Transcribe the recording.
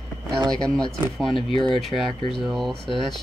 Like, I'm not too fond of Euro tractors at all, so that's